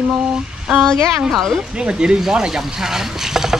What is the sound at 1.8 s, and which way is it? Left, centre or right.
Speech, right.